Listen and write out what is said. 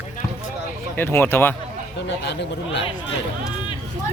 เฮ็ดโหดเถอะวะ ต้นหน้าตาลนึกบ่ทุ่มหลาย